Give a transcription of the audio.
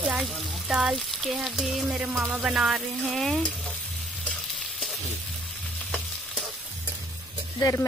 प्याज डाल चुके हैं, अभी मेरे मामा बना रहे हैं। इधर।